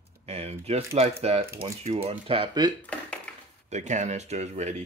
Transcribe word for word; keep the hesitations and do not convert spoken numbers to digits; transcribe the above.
And just like that, once you untap it, the canister is ready.